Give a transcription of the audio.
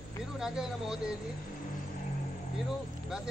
හිරු නැග එන මොහොතේදී හිරු බැස.